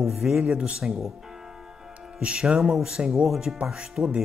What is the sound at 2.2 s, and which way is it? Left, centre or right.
Speech, right.